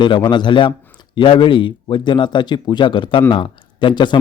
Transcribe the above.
रवाना झाल्या. यावेळी वैद्यनाथाची पूजा करताना त्यांच्या.